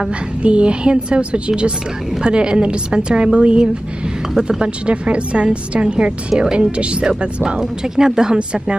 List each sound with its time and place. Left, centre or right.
0.4 s a woman's voice: right
7.5 s speech: centre